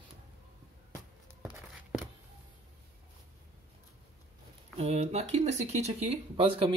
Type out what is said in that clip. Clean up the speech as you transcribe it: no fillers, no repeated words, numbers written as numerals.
Aqui nesse kit aqui, basicamente.